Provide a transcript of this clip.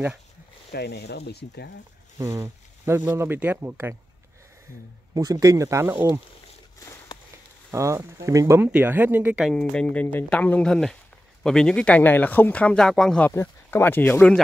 Ra. Cây này đó bị xương cá. Ừ. Nó bị tét một cành. Ừ. Musang King là tán nó ôm. Đó. Thì mình bấm tỉa hết những cái cành tăm trong thân này. Bởi vì những cái cành này là không tham gia quang hợp nhé. Các bạn chỉ hiểu đơn giản.